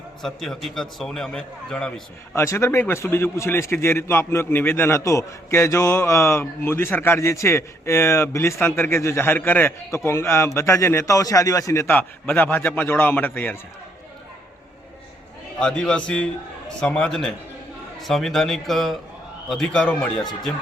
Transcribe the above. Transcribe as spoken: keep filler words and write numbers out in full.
સત્ય હકીકત સૌને અમે જણાવીશું. અ, છેતરભાઈ, એક વસ્તુ બીજું પૂછી લઈશ કે જે રીતનું આપનું એક નિવેદન હતું કે જો અ, મોદી સરકાર જે છે એ ભીલિસ્તાન તરીકે જો જાહેર કરે તો કોંગ અ, બધા જે નેતાઓ છે, આદિવાસી નેતા, બધા ભાજપમાં જોડાવા માટે તૈયાર છે. આદિવાસી સમાજને સંવિધાનિક અધિકારો મળ્યા છે, જેમ.